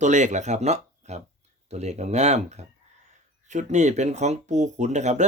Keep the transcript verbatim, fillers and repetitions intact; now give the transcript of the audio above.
ตัวเลขแหละครับเนาะครับ ตัวเลขงามๆครับ ชุดนี้เป็นของปูขุนนะครับเด้อ